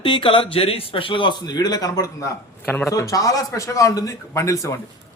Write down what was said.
Multi colour zari special గా వస్తుంది. వీడియోలో కనపడుతుందా? కనబడుతుంది. సో చాలా స్పెషల్ గా ఉంటుంది. బండిల్స్ ఇవ్వండి.